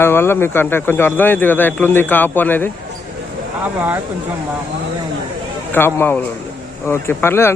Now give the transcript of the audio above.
దానివల్ల మీకు అంటే కొంచెం అర్థమైంది కదా ఎట్లుంది కాపు అనేది. కొంచెం మామూలుగా ఉంది. కాపు మామూలు ఉంది. ఓకే, పర్లేదు.